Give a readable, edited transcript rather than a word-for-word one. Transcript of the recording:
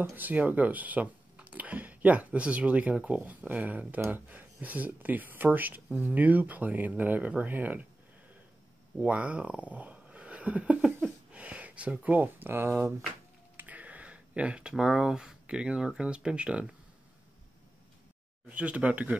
See how it goes. So yeah, this is really kind of cool. And this is the first new plane that I've ever had. Wow. So cool. Yeah, tomorrow, getting to work on this bench done. I was just about to go.